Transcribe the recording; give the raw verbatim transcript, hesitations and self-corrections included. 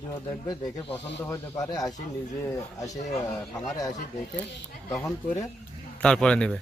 দেখবে, দেখে পছন্দ হতে পারে আসি নিজে আসে আহ, খামারে আসি দেখে দহন করে তারপরে নেবে।